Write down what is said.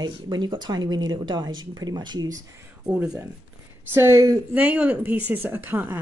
When you've got tiny weeny little dies, you can pretty much use all of them. So they're your little pieces that are cut out.